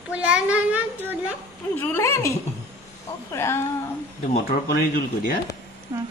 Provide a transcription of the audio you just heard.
পোলাও নহয়, জোলে। জোলহে নি? অ ৰাম। এইটো মটৰ পনীৰ জোল কৈ দিয়া।